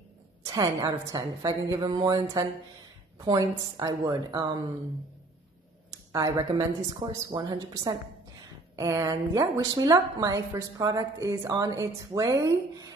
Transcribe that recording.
10 out of 10. If I can give him more than 10 points, I would. I recommend his course 100%. And yeah, wish me luck. My first product is on its way.